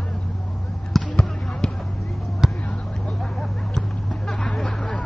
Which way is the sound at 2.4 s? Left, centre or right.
Centre.